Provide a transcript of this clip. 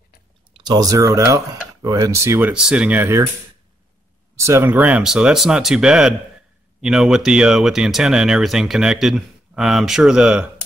It's all zeroed out. Go ahead and see what it's sitting at here. 7 grams. So that's not too bad, you know, with the antenna and everything connected. I'm sure the